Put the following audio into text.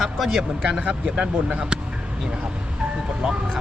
ครับก็เหยียบเหมือนกันนะครับ เหยียบด้านบนนะครับ นี่นะครับคือปลดล็อกนะครับ